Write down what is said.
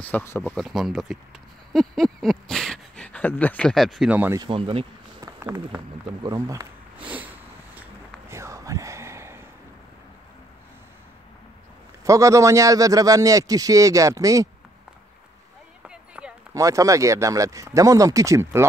Szakszavakat mondok itt. Hát ezt lehet finoman is mondani. De mondjuk nem mondtam goromba. Jó van. Fogadom a nyelvedre venni egy kis jégert, mi? Egyébként igen. Majd, ha megérdemled. De mondom, kicsim,